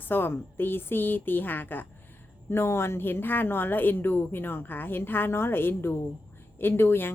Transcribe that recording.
ซ้อมตี 4 ตี 5 กะนอน เห็นท่านอนแล้วเอ็นดูพี่น้องค่ะ เห็นท่านอนแล้วเอ็นดู เอ็นดูหยัง